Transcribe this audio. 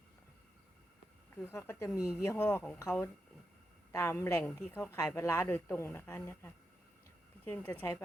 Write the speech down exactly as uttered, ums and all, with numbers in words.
คือเขาก็จะมียี่ห้อของเขา ตามแหล่งที่เขาขายปลาร้าโดยตรงนะคะเนี่ยค่ะ พี่ชื่นจะใช้